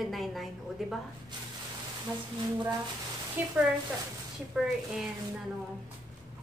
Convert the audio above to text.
99. O, diba? Mas mura. Cheaper, cheaper in, ano,